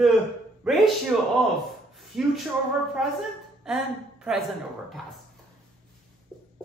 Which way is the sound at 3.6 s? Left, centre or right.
Centre.